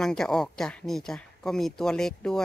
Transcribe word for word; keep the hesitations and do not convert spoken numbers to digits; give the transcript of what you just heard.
ลังจะออกจ้ะนี่จ้ะก็มีตัวเล็กด้วย